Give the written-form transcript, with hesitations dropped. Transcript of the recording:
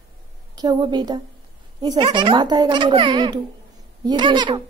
क्या हुआ बेटा, ऐसा शर्माता है मेरा बेटू। ये देखो।